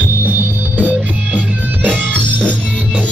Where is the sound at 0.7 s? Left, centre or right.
Right.